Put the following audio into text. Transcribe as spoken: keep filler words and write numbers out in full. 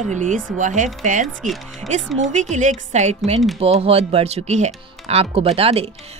Release हुआ है, fans की इस मूवी के लिए एक्साइटमेंट बहुत बढ़ चुकी है। आपको बता दें।